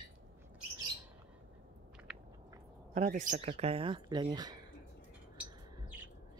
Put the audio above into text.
Радость-то какая, а, для них.